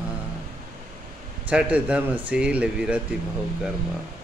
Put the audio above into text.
छठ दम शील विरति भव कर्म।